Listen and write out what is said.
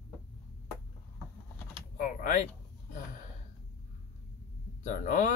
Alright. Turn on.